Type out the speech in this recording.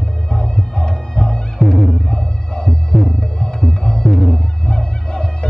(no speech)